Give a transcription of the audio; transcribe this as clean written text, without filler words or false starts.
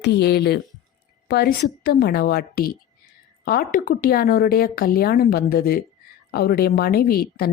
7. பரிசுத்த மணவாட்டி. ஆட்டுக்குட்டியானவருடைய கல்யாணம் வந்தது. அவருடைய மனைவி தன்